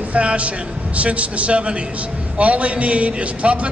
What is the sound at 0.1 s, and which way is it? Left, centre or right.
A man's voice, right.